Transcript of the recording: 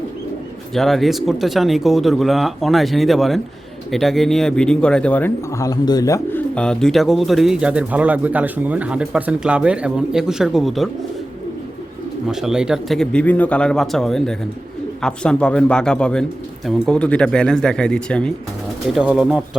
যারা রেস করতে চান এই কবুতরগুলো অনায়াসে নিতে পারেন, এটাকে নিয়ে ব্রিডিং করাইতে পারেন। আলহামদুলিল্লাহ দুইটা কবুতরই যাদের ভালো লাগবে কালেকশন করবেন। 100% ক্লাবের এবং 21-এর কবুতর মাশাআল্লাহ। এটার থেকে বিভিন্ন কালারের বাচ্চা পাবেন, দেখেন আফসান পাবেন, বাঘা পাবেন, এবং কবুতর দুইটা ব্যালেন্স দেখাই দিচ্ছি আমি। এটা হলো নটটা।